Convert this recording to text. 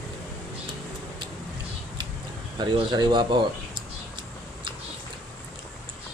Sariwan sariwa pa ho.